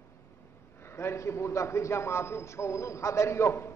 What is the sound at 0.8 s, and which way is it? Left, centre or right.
A man's voice, left.